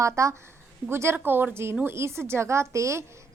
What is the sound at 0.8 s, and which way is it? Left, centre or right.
A woman's voice, right.